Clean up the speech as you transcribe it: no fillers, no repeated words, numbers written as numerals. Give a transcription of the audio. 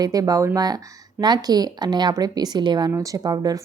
રીતે બાઉલમાં નાખી અને આપણે પીસી લેવાનું છે પાવડર.